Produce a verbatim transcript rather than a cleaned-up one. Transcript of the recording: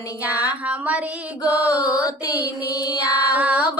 हमारी गोतिनिया।